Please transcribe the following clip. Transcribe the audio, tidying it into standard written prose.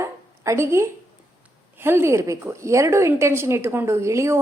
ಅಡಿಗೆ ಹೆಲ್ದಿ ಇರಬೇಕು. ಎರಡು ಇಂಟೆನ್ಷನ್ ಇಟ್ಟುಕೊಂಡು ಇಳಿಯುವ.